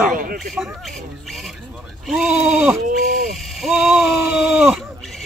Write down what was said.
오! 오!